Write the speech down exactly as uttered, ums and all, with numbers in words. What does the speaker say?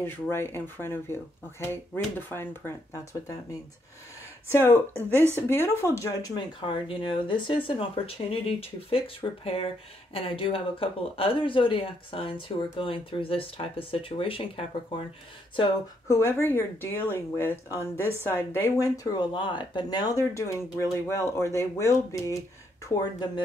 Is right in front of you, okay? Read the fine print. That's what that means. So this beautiful judgment card, you know, this is an opportunity to fix, repair, and I do have a couple other zodiac signs who are going through this type of situation, Capricorn. So whoever you're dealing with on this side, they went through a lot, but now they're doing really well, or they will be toward the middle.